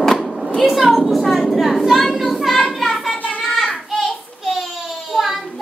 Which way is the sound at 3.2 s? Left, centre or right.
Left.